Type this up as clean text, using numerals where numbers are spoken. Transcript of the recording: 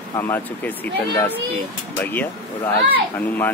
हम आ चुके शीतलदास की बगिया और आज हनुमान।